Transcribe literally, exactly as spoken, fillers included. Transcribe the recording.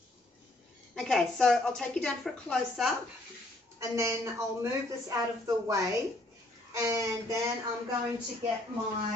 Okay, so I'll take you down for a close-up, and then I'll move this out of the way, and then I'm going to get my